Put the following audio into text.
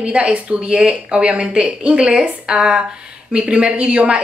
Vida estudié obviamente inglés. Mi primer idioma.